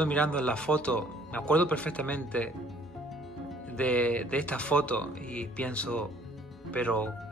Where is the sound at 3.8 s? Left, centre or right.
Centre.